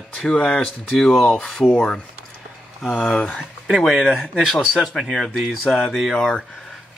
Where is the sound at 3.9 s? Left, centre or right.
Centre.